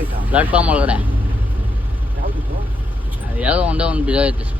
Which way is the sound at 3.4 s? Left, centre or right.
Centre.